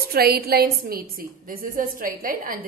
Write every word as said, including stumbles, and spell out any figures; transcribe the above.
Straight lines meet. See, this is a straight line and